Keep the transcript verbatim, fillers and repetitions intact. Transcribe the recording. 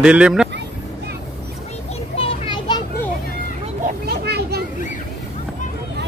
Dilim na. We can play hide and seek. We can play hide and seek.